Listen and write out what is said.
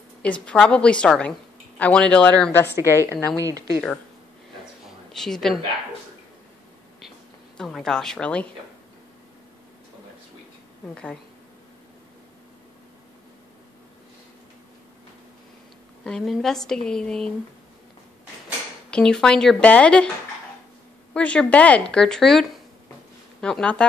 Is probably starving. I wanted to let her investigate, and then we need to feed her. That's fine. She's been back ordered. Oh my gosh, really? Yep. Till next week. Okay. I'm investigating. Can you find your bed? Where's your bed, Gertrude? Nope, not that.